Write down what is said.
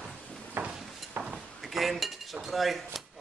Again, so try.